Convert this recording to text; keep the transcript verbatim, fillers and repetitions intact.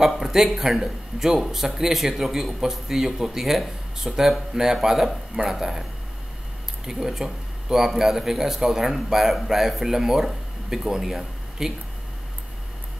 का प्रत्येक खंड जो सक्रिय क्षेत्रों की उपस्थिति युक्त होती है स्वतः नया पादप बनाता है। ठीक है बच्चों, तो आप याद रखिएगा इसका उदाहरण ब्रायोफिलम और बिगोनिया। ठीक।